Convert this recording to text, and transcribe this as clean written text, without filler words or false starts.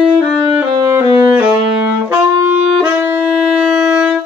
(no speech)